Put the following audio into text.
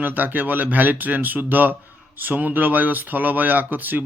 তাকে বলে valley train, শুদ্ধ। সমুদ্রবায়ু ও স্থলবায়ু আকস্মিক।